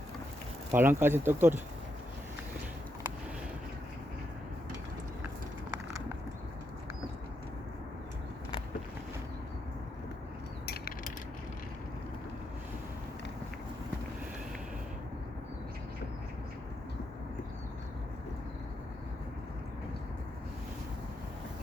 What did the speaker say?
발랑 까진 떡돌이.